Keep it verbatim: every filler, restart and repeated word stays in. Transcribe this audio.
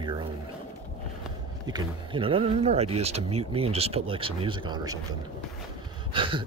Your own. You can, you know, another idea is to mute me and just put like some music on or something.